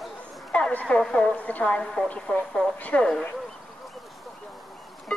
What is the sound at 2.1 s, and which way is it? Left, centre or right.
Speech, left.